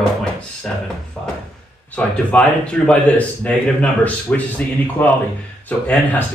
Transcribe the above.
0.75. So I divided through by this negative number, switches the inequality, so n has to